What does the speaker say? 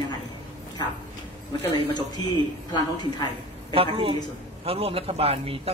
ยังไงครับ มันก็เลยมาจบที่พลังท้องถิ่นไทยเป็นพรรคที่ดีที่สุด พรรคร่วมรัฐบาลมีตั้ง